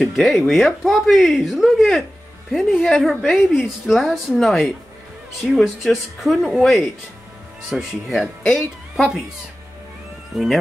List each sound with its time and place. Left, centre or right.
0.0 s a woman's voice: centre
2.5 s a woman's voice: centre
8.1 s a woman's voice: centre
10.3 s a woman's voice: centre